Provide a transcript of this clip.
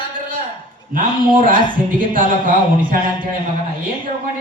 ನಮ್ಮೂರ ಸಿಂದಗಿ ತಾಲೂಕ ಹುಣಸಾಣ ಅಂತ ಹೇಳಿ ಮಗನ. ಏನ್ ತಿಳ್ಕೊಂಡಿ?